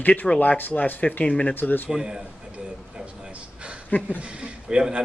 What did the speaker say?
You get to relax the last 15 minutes of this one? Yeah, I did. That was nice. We haven't had